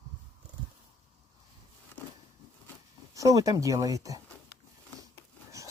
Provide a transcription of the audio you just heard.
Що ви там делаете?